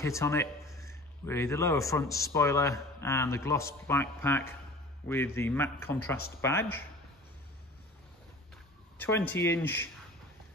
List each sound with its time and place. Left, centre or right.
0.0 s a man's voice: centre
8.9 s a man's voice: centre